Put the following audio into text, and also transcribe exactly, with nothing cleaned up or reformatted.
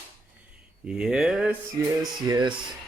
Yes, yes, yes.